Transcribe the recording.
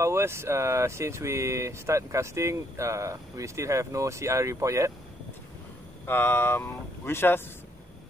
Hours since we start casting, we still have no CR report yet. Wish us.